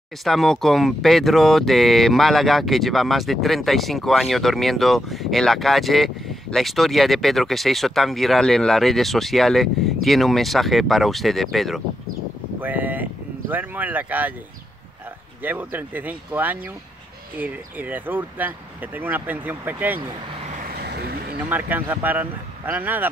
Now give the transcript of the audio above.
Estamos con Pedro de Málaga, que lleva más de 35 años durmiendo en la calle. La historia de Pedro, que se hizo tan viral en las redes sociales, tiene un mensaje para ustedes, Pedro. Pues duermo en la calle. Llevo 35 años y resulta que tengo una pensión pequeña y no me alcanza para nada.